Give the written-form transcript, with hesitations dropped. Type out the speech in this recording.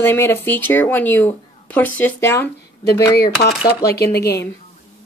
They made a feature when you push this down, the barrier pops up like in the game.